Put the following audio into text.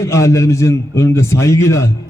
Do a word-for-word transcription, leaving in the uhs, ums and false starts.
Ailelerimizin önünde saygıyla.